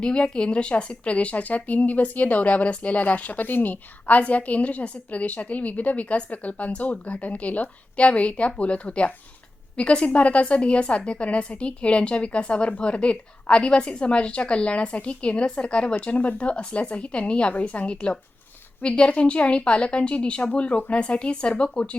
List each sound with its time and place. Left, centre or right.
0.0 s speech: centre